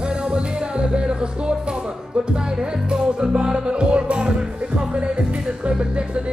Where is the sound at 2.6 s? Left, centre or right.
Centre.